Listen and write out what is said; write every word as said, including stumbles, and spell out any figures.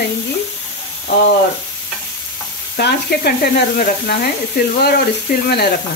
रहेंगी और कांच के कंटेनर में रखना है, सिल्वर और स्टील में नहीं रखना।